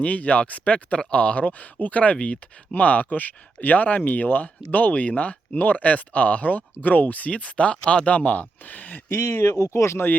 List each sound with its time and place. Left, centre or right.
0.0 s speech: left
9.0 s speech: left